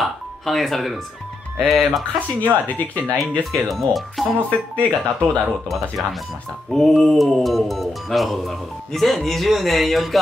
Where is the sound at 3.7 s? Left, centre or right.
Centre.